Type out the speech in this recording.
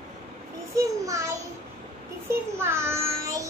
This is my.